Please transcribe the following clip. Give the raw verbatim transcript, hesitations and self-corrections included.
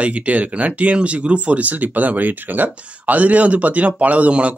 ஆகிக்கிட்டே இருக்குன்னா T N P S C group four result இப்போ தான் வெளியிட்டிருக்காங்க. அதுலேயே வந்து பார்த்தீங்கன்னா பல விதமான.